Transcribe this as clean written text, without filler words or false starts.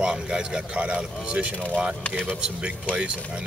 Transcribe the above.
Problem. Guys got caught out of position a lot and gave up some big plays, and I